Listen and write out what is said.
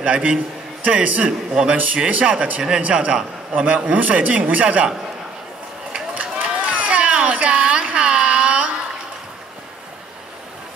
来宾，这也是我们学校的前任校长，我们吴水镜吴校长。校长好。